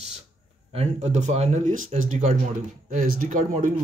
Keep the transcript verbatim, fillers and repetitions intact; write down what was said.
And uh, the final is S D card module. The S D card module.